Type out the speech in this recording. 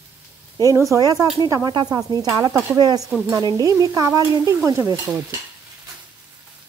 నేను సోయా సాస్ని, టమాటా సాస్ని చాలా తక్కువే వేసుకుంటున్నానండి. మీకు కావాలి అంటే ఇంకొంచెం వేసుకోవచ్చు.